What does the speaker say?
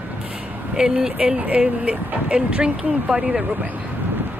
El drinking buddy de Ruben.